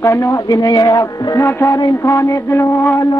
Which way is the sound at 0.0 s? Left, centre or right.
Left.